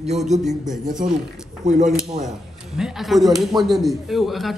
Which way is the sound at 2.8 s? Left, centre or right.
Centre.